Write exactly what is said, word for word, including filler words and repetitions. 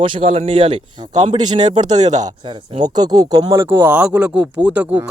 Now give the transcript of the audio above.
పోషకాలన్నీ ఇవ్వాలి. కాంపిటీషన్ ఏర్పడుతుంది కదా. సరే. మొక్కకు, కొమ్మలకు, ఆకులకు, పూతకు.